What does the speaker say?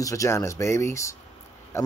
Vaginas, babies.